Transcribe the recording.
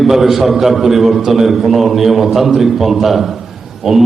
ভাবে সরকার পরিবর্তনের কোনো নিয়মতান্ত্রিক পন্থা।